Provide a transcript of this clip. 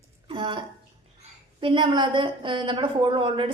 പിന്നെ നമ്മളത് നമ്മുടെ ഫോണിൽ ഓൾറെഡി.